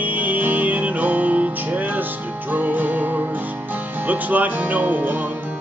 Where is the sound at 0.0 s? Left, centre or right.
Right.